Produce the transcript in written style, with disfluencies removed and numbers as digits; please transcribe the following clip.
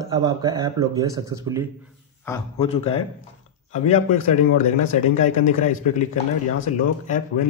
अब आपका app lock जो है सक्सेसफुली हो चुका है। अभी आपको एक सेटिंग और देखना है, सेटिंग का आइकन दिख रहा है, इस पर क्लिक करना है और यहाँ से lock app when.